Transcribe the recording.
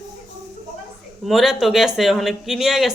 মরে তো গেছে, ওখানে কিনিয়ে গেছে।